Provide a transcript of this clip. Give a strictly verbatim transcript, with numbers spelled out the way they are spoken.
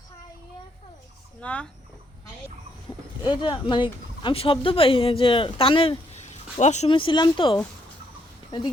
না, এটা মানে আমি শব্দ পাই যে কানের ওয়াশরুমে ছিলাম তো। এদিকে।